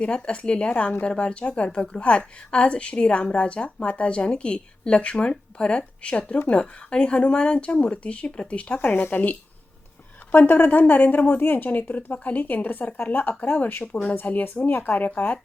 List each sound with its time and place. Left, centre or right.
0.0 s a woman's voice: left
8.9 s speech: left
13.9 s a woman's voice: left